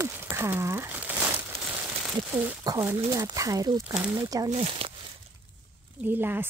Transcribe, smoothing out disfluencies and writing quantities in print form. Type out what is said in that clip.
ขา แม่ปุ๊ขออนุญาตถ่ายรูปกันนะเจ้าเนอะ ลีลา